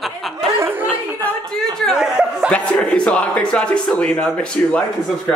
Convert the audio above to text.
And that's why you don't do drugs. That's your vlog. Thanks for watching Selena. Make sure you like and subscribe.